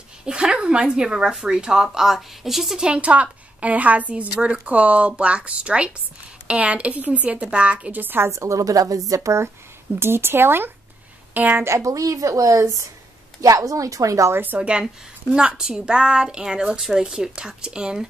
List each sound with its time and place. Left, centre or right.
0.2 s a woman's voice: centre
2.9 s a woman's voice: right
8.3 s a woman's voice: right
9.9 s speech: right
11.6 s a woman's voice: right
14.3 s speech: right
14.6 s a woman's voice: centre